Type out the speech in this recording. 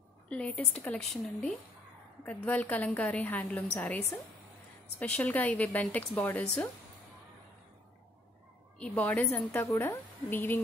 Latest collection అండి, Gadwal Kalamkari handloom saris. స్పెషల్గా ఇవి బెంటెక్స్ బార్డర్స్. ఈ బార్డర్స్ అంతా కూడా వీవింగ్.